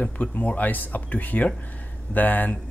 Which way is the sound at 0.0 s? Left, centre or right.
Left.